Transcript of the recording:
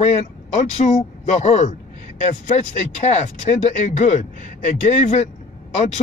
Ran unto the herd and fetched a calf tender and good, and gave it unto